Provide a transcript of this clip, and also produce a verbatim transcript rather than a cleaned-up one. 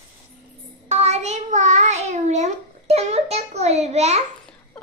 अरे वा, एवढ्या मोठ्या मोठ्या कोलब्या.